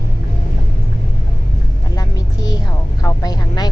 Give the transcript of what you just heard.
ปะรำพิธีเขาเข้าไปข้างใน